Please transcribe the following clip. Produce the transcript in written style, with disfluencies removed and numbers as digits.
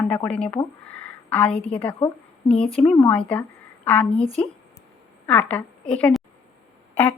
ঠান্ডা করে নেব। আর এদিকে দেখো নিয়েছি আমি ময়দা আর নিয়েছি আটা। এখানে 1